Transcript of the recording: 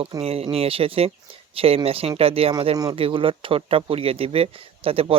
নিয়ে এসেছি। সেই মেশিনটা দিয়ে আমাদের মুরগিগুলোর ঠোঁটটা পুড়িয়ে দিবে, তাতে।